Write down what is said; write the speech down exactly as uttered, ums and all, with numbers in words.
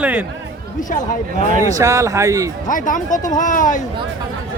বিশাল high ভাই। বিশাল high. ভাই, দাম কত ভাই?